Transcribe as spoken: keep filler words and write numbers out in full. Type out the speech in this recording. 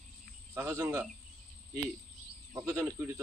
సహజంగా ఈ మొక్కజొన్న పీడిత.